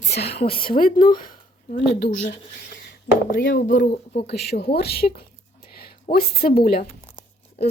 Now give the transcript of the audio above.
Ось видно, не дуже добре. Я оберу поки що горщик. Ось цибуля.